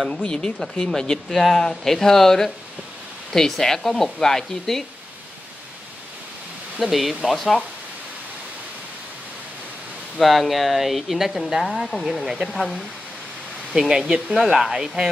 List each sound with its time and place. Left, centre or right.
0.1 s speech: centre
6.8 s speech: centre
10.1 s speech: centre
13.7 s speech: centre